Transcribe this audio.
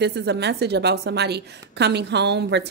This is a message about somebody coming home,